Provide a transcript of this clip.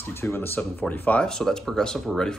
62 and the 745, so that's progressive. We're ready.